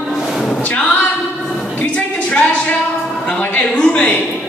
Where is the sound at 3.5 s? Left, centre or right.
Centre.